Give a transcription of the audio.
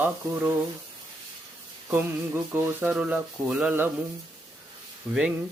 ఆకురో కొంగు కోసరుల కులలము.